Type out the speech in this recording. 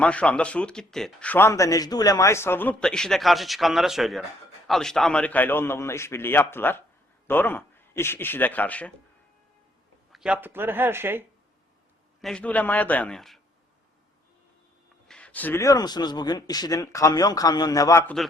Şu anda Suud gitti. Şu anda Necdi Ulemayı savunup da IŞİD'e karşı çıkanlara söylüyorum. Al işte Amerika ile onunla bununla işbirliği yaptılar. Doğru mu? IŞİD'e karşı. Bak, yaptıkları her şey Necdi Ulema'ya dayanıyor. Siz biliyor musunuz bugün IŞİD'in kamyon kamyon Nevakud'u